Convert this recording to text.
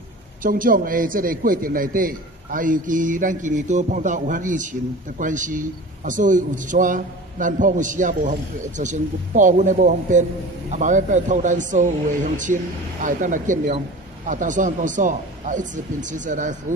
种种的这个过程内底，啊，尤其咱今年拄碰到武汉疫情的关系，啊，所以有一寡咱碰时啊无方便，造成部分的无方便，啊，嘛欲拜托咱所有的乡亲，啊，会当来见谅。啊，东山公所啊，一直秉持着来服务。